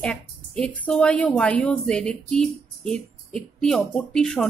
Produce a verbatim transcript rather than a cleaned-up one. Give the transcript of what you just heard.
এক x Y ও Y ও Z একটি একটি অপরটির।